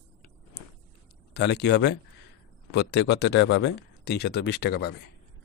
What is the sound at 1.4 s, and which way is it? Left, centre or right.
A man's voice, left.